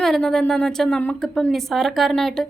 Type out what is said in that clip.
വരുന്നത് എന്താണെന്ന് വെച്ചാൽ നമുക്കിപ്പം നിസ്സാരക്കാരനായിട്ട്.